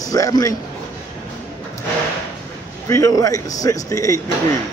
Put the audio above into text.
70, feel like 68 degrees.